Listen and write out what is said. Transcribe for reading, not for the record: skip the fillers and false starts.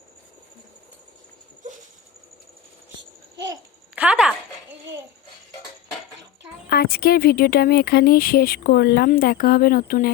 খাদা। আজকের ভিডিওটা আমি এখানেই শেষ করলাম। দেখা হবে নতুন।